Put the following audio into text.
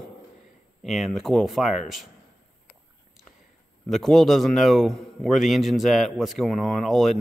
and the coil fires. The coil doesn't know where the engine's at, what's going on. All it